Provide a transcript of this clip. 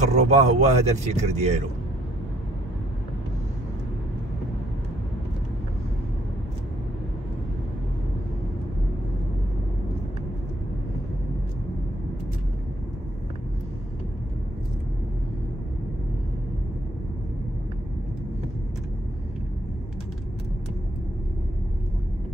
خروبه هو هذا الفكر ديالو.